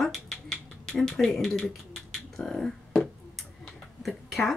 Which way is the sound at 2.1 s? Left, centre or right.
Centre.